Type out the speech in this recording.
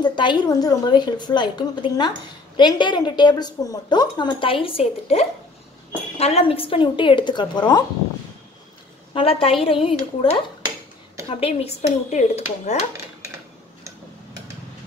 இந்த தயிர் வந்து ரொம்பவே ஹெல்ப்ஃபுல்லாக இருக்கும். இப்போ பார்த்திங்கன்னா ரெண்டே ரெண்டு டேபிள் ஸ்பூன் மட்டும் நம்ம தயிர் சேர்த்துட்டு நல்லா மிக்ஸ் பண்ணி விட்டு எடுத்துக்க போகிறோம். நல்லா தயிரையும் இது கூட அப்படியே மிக்ஸ் பண்ணி விட்டு எடுத்துக்கோங்க.